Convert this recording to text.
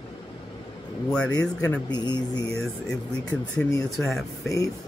What is going to be easy is if we continue to have faith.